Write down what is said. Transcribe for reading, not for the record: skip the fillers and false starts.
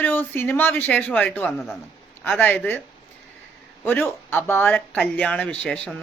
ഒരു സിനിമാ വിശേഷമായിട്ട് വന്നതാണ്. അതായത് ഒരു അപാര കല്യാണ വിശേഷം എന്ന്.